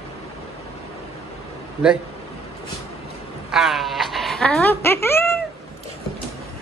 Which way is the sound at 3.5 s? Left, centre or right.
Centre.